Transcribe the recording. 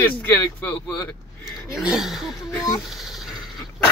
Just kidding, Popo. You mean Poopamore?